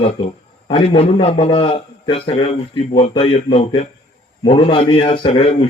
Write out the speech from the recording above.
जातो आणि म्हणून आम्हाला त्या सगळ्या गोष्टी बोलता येत नव्हत्या. म्हणून आम्ही ह्या सगळ्या गोष्टी.